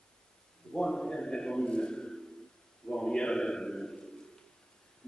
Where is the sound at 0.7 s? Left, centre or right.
Centre.